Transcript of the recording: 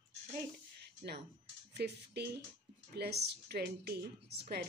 Right? Now 50 plus 20 square.